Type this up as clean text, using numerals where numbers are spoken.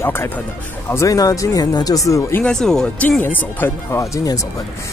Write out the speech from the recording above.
要开喷了。好，所以呢，今年呢就是应该是我今年首喷，好吧？今年首喷。